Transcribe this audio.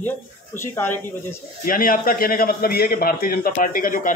है, उसी कार्य की वजह से। यानी आपका कहने का मतलब ये है कि भारतीय जनता पार्टी का जो